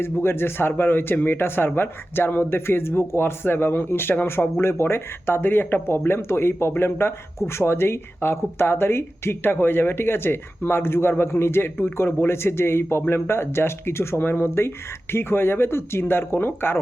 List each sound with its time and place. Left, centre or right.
0.0 s speech: left